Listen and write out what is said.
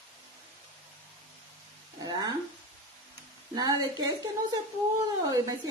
¿Verdad? Nada de que es que no se pudo y me